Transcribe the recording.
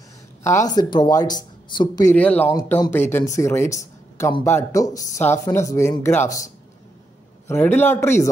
as it provides superior long-term patency rates compared to saphenous vein grafts. Radial artery is